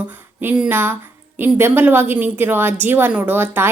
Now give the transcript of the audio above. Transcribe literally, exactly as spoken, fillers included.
ನಿನ್ನ ನಿನ್ನ ಬೆಂಬಲವಾಗಿ ನಿಂತಿರೋ ಆ ಜೀವ ನೋಡು, ಆ ತಾಯಿ.